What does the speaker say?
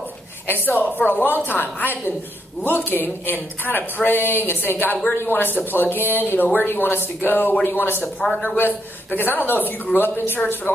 And so for a long time, I have been looking and kind of praying and saying, God, where do you want us to plug in? You know, where do you want us to go? Where do you want us to partner with? Because I don't know if you grew up in church, but a